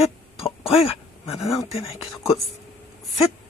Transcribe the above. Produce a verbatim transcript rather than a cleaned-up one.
ット、声がまだ治ってないけど、こセッ。